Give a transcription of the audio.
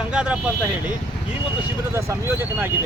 ಗಂಗಾಧರಪ್ಪ ಅಂತ ಹೇಳಿ ಈ ಒಂದು ಶಿಬಿರದ ಸಂಯೋಜಕನಾಗಿದೆ.